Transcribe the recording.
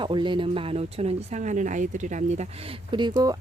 원래는 15,000원 이상 하는 아이들이랍니다. 그리고